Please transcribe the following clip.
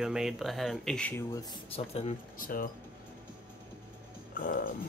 Made, but I had an issue with something, so.